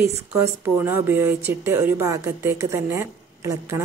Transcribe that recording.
വിസ്കോ സ്പൂണോ ഉപയോഗിച്ചിട്ട് ഒരു ഭാഗത്തേക്ക് തന്നെ ഇളക്കണം.